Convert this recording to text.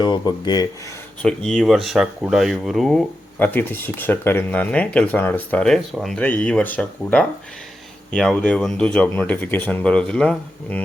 ಬಗ್ಗೆ. ಸೊ ಈ ವರ್ಷ ಕೂಡ ಇವರು ಅತಿಥಿ ಶಿಕ್ಷಕರಿಂದಾನೇ ಕೆಲಸ ನಡೆಸ್ತಾರೆ. ಸೊ ಅಂದರೆ ಈ ವರ್ಷ ಕೂಡ ಯಾವುದೇ ಒಂದು ಜಾಬ್ ನೋಟಿಫಿಕೇಶನ್ ಬರೋದಿಲ್ಲ.